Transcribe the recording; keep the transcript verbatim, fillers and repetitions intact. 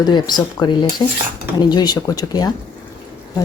બધું એબ્સોર્બ કરી લેશે અને જોઈ શકો છો કે આ.